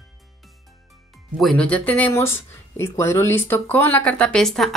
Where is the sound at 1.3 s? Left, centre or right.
Centre.